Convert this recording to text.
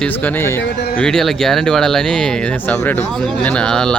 తీసుకొని వీడియోలో గ్యారంటీ పడాలని సపరేట్ నేను.